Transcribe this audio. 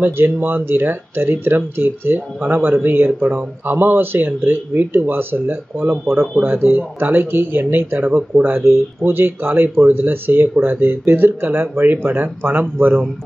ஜென்மாந்திர தரித்திரம் தீர்த்து பணவரவு ஏற்படும். அமாவாசை அன்று வீட்டு வாசல்ல கோலம் போடக்கூடாது. தலைக்கு எண்ணெய் தடவக்கூடாது. பூஜை காலை பொழுதுல செய்யக்கூடாது. பிதர்களை வழிபட பணம் வரும்.